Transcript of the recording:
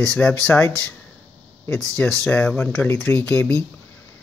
This website. It's just 123 KB.